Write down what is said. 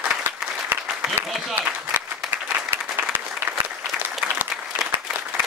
Björn Hossag.